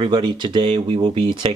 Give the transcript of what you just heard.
Everybody, today we will be taking